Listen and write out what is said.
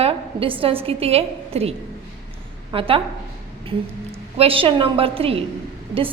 Distance किती आहे? Three. आता question number 3.